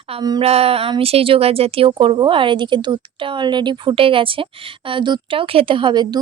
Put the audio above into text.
আমি সেই জোগাড় জাতীয় করব। আর এদিকে দুধটা অলরেডি ফুটে গেছে, দুধটাও খেতে হবে।